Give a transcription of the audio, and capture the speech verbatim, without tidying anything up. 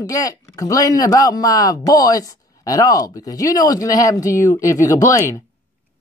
Get complaining about my voice at all, because you know what's gonna happen to you if you complain.